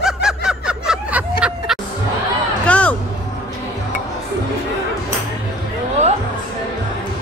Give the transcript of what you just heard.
Go.